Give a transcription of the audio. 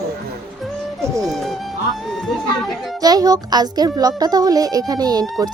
যাই হোক, আজকের ব্লগটা তাহলে এখানেই এন্ড করছি।